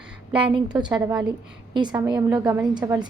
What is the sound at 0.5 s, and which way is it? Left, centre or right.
A woman's voice, centre.